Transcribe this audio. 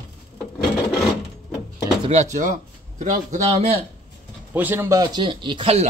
네, 들어갔죠. 그 다음에 보시는 바와 같이 이 칼날.